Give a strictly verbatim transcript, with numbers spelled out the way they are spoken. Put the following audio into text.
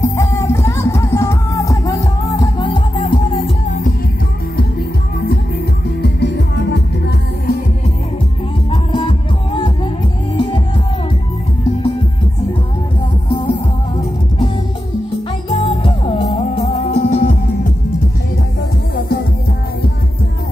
แอบรักคนล้อรักคนล้อรักคนล้อแต่ว่าเธอมีน้องเธอมีน้องเธอมีน้องไม่รอรักใคร รักผัวคนเดียว ที่อารมณ์ อายอม ไม่ได้ก็รู้แล้วก็ไม่ได้